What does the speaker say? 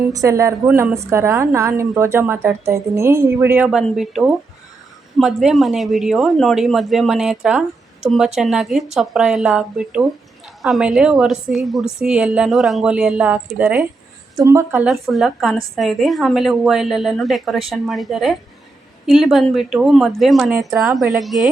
Friends, ಎಲ್ಲರಿಗೂ ನಮಸ್ಕಾರ. ನಾನು ನಿಮ್ಮ ರೋಜಾ ಮಾತಾಡ್ತಾ ಇದ್ದೀನಿ. ಈ ವಿಡಿಯೋ ಬಂದುಬಿಟ್ಟು ಮದುವೆ ಮನೆ ವಿಡಿಯೋ ನೋಡಿ. ಮದುವೆ ಮನೆ ಹತ್ರ ತುಂಬ ಚೆನ್ನಾಗಿ ಚಪ್ರ ಎಲ್ಲ ಹಾಕ್ಬಿಟ್ಟು, ಆಮೇಲೆ ಒರೆಸಿ ಗುಡಿಸಿ ಎಲ್ಲನೂ ರಂಗೋಲಿ ಎಲ್ಲ ಹಾಕಿದ್ದಾರೆ. ತುಂಬ ಕಲರ್ಫುಲ್ಲಾಗಿ ಕಾಣಿಸ್ತಾ ಇದೆ. ಆಮೇಲೆ ಹೂವು ಎಲ್ಲೆಲ್ಲನೂ ಡೆಕೋರೇಷನ್ ಮಾಡಿದ್ದಾರೆ. ಇಲ್ಲಿ ಬಂದುಬಿಟ್ಟು ಮದುವೆ ಮನೆ ಹತ್ರ ಬೆಳಗ್ಗೆ.